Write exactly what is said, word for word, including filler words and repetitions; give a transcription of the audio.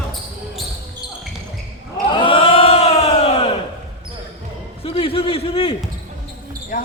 수비 수비 수비.